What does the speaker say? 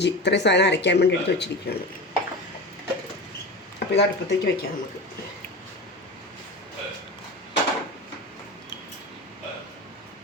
ഇത്രയും സാധനം അരയ്ക്കാൻ വേണ്ടി എടുത്ത് വെച്ചിരിക്കുകയാണ്. അപ്പോൾ ഇത് അടുപ്പത്തേക്ക് വെക്കാം നമുക്ക്.